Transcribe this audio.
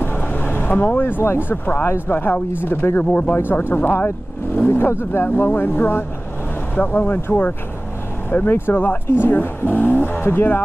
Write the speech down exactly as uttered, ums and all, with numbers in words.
I'm always like surprised by how easy the bigger bore bikes are to ride because of that low end grunt, that low end torque. It makes it a lot easier to get out.